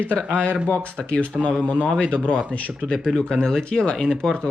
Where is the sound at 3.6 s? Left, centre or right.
Left.